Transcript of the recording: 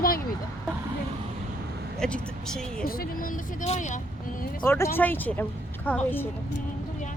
Liman gibiydi. Acıktık, bir şey yiyelim. Kuşlar Limanı'nda şey de var ya. Orada çay içelim. Kahve içelim. Dur ya.